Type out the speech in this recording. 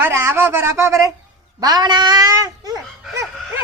பாரு, அப்பா பாரு, அப்பா பாரு. பாவனா.